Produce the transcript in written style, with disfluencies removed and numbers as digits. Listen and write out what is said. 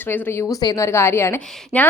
Moisturiser use ചെയ്യുന്ന ഒരു കാര്യമാണ്. ഞാൻ.